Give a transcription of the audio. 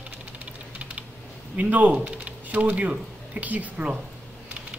Window, Show View, Package Explorer.